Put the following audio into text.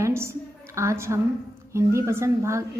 Friends, आज हम हिंदी बसंत भाग।